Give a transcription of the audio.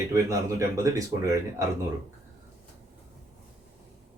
Rate വരുന്ന 650, discount കഴിഞ്ഞ് 600 രൂപ.